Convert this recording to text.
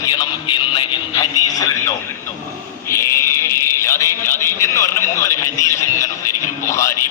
ചെയ്യണം എന്ന് ഹദീസിലുണ്ടോ? എന്ന് പറഞ്ഞ മൂപ്പര് ഹദീസ് ഇങ്ങനെ ഉദ്ധരിക്കും. ബുഖാരി.